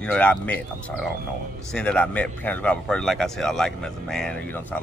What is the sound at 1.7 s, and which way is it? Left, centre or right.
Speech, centre.